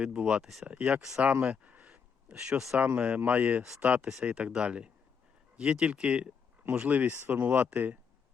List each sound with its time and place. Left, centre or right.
0.0 s speech: centre
1.7 s a sound: right
2.7 s speech: centre